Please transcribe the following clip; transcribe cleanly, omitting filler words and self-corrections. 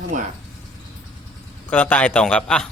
ก็ต้องตั้งให้ตรงครับ อ่ะ